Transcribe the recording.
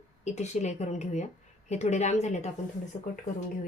इथे शिलाई करून घेऊया. हे थोडे लांब झाले तर आपण थोडंसं कट करून घेऊया.